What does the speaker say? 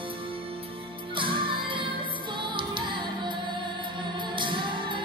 My love's forever.